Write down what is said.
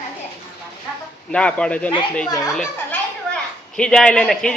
ના પાડે તો નથી લઈ જાવ. લે, ખીજાય લે ને ખીજાય.